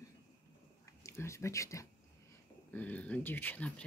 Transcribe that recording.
Ось, бачите, дівчина.